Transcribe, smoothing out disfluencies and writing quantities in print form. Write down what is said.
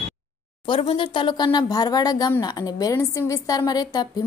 પોરબંદર તાલુકાના ભારવાડા ગામના અને બેરણસીમ વિસ્તારમાં રહેતા.